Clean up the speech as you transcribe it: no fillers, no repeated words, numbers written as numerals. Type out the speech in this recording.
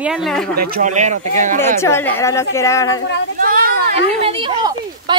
De cholero te quiere agarrar. De cholero lo quiere agarrar. No, es que me dijo,